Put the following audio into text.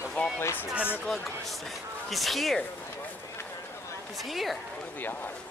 Of all places. Henrik Lundqvist. He's here. He's here. What are the odds?